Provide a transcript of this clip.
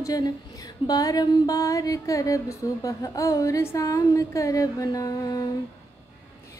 बारंबार करब सुबह और शाम करब ना।